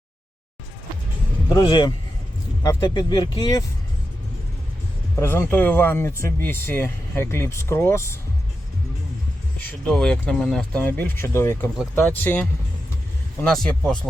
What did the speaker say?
Друзі, автопідбір Київ. Презентую вам Mitsubishi Eclipse Cross. Чудовий, як на мене, автомобіль в чудовій комплектації. У нас є послуга.